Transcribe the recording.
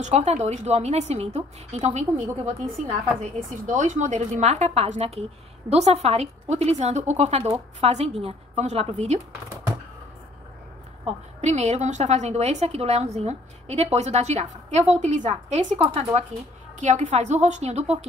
Os cortadores do Almir Nascimento. Então vem comigo que eu vou te ensinar a fazer esses dois modelos de marca-página aqui do Safari, utilizando o cortador Fazendinha. Vamos lá pro vídeo? Ó, primeiro vamos estar fazendo esse aqui do leãozinho e depois o da girafa. Eu vou utilizar esse cortador aqui, que é o que faz o rostinho do porquinho.